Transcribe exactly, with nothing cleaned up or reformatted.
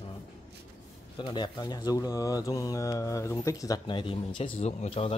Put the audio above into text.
Rất là đẹp đó nhá. Dung, dung, dung tích giặt này thì mình sẽ sử dụng cho gia.